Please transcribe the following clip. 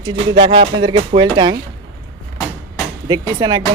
যদি দেখায় আপনাদেরকে ফুয়েল ট্যাঙ্ক, দেখতেছেন একদম।